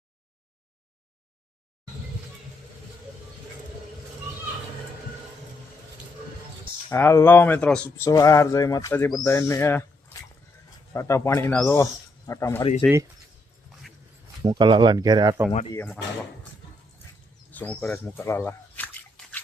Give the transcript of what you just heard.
હાલો મિત્રો, શુભ સવાર, જય માતાજી બધાને. આટા પાણીના જો આટા મારી છે. મુકાલાલા ઘેરે આટો મારી એમાં. હાલો, શું કરે છે મુકાલાલા?